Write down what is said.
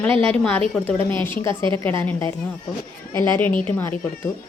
ഞങ്ങളെല്ലാവരും മാറി കൊടുത്തു. ഇവിടെ മേശയും കസേരയൊക്കെ ഇടാനുണ്ടായിരുന്നു. അപ്പോൾ എല്ലാവരും എണീറ്റ് മാറി കൊടുത്തു.